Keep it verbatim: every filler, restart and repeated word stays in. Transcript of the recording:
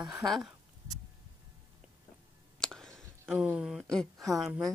Ich habe.